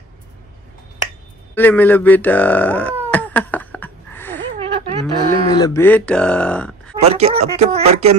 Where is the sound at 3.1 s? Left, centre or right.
Centre.